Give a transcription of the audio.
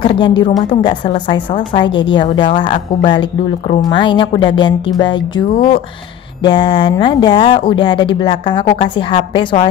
Kerjaan di rumah tuh nggak selesai-selesai. Jadi ya udahlah, aku balik dulu ke rumah. Ini aku udah ganti baju dan Mada udah ada di belakang. Aku kasih HP soalnya.